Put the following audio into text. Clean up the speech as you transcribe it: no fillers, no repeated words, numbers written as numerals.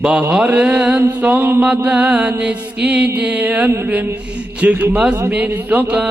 Baharın solmadan eskidi ömrüm, çıkmaz bir sokak.